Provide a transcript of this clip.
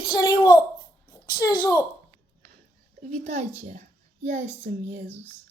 Strzeliło w krzyżu! Witajcie, ja jestem Jezus.